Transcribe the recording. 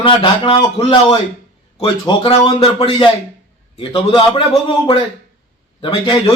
ઢાંકણાઓ ખુલ્લા હોય, કોઈ છોકરાઓ અંદર પડી જાય, એ તો બધું આપણે ભોગવવું પડે. તમે ક્યાંય જોયું?